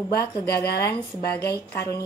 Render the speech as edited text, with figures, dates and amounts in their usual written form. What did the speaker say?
Ubah kegagalan sebagai karunia.